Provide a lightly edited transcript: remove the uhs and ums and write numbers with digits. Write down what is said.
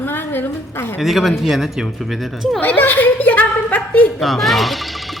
มากเลยแล้วมันแตก อันนี้ก็เป็นเทียนนะจิ๋วจุดไปได้เลย ไม่ได้ยาเป็นพลาสติก อ้าวเหรอ